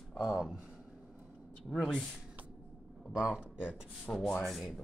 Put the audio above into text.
It's really about it for why I need the